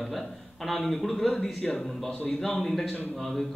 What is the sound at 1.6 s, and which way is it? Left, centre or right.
Speech, left.